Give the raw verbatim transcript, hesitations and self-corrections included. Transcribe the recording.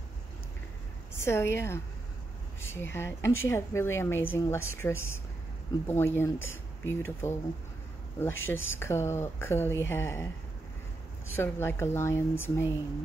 So yeah, she had, and she had really amazing, lustrous, buoyant, beautiful, luscious curl, curly hair, sort of like a lion's mane.